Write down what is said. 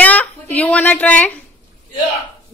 You wanna try?